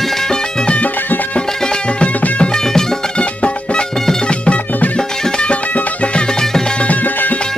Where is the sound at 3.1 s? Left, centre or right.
Left.